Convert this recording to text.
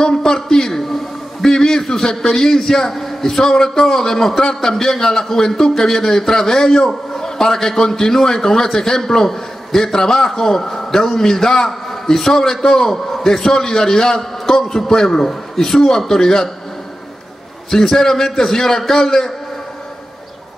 Compartir, vivir sus experiencias y sobre todo demostrar también a la juventud que viene detrás de ellos para que continúen con ese ejemplo de trabajo, de humildad y sobre todo de solidaridad con su pueblo y su autoridad. Sinceramente, señor alcalde,